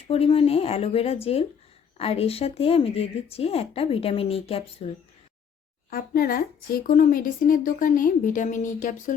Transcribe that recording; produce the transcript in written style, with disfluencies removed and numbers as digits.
পরিমাণে aloe vera gel, আর এর সাথে আমি দিয়ে দিচ্ছি একটা vitamin E capsule. আপনারা যে কোনো মেডিসিনের দোকানে vitamin E capsule.